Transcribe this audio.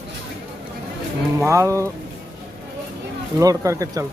माल load करके चलते।